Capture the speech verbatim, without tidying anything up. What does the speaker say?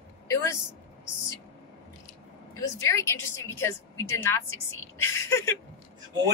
It was it was very interesting because we did not succeed. Well,